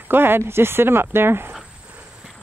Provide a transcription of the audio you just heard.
Go ahead, just sit him up there.